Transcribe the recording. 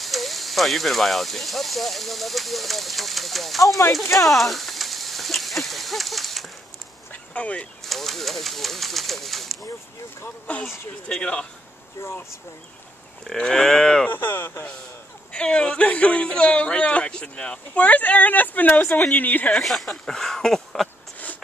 Oh, you've been in biology. Touch that and you'll never be able to have children again. Oh my god. Oh wait. All of your eggs will instantaneously. You've compromised Just take it off. Your offspring. Ew. Ew, this is Going in the right so gross. direction now. Where's Erin Espinosa when you need her? What?